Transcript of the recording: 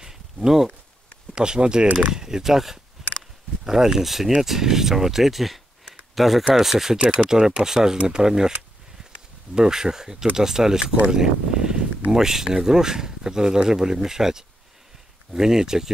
Ну, посмотрели. И так разницы нет, что вот эти. Даже кажется, что те, которые посажены промеж бывших, и тут остались корни мощных груш, которые должны были мешать гнить.